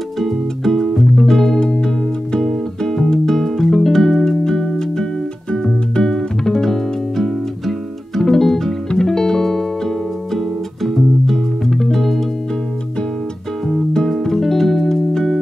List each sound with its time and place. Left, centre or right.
0.2 s music: centre
1.6 s music: centre
13.9 s music: centre